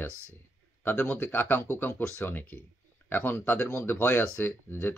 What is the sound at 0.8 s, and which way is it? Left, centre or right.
Speech, left.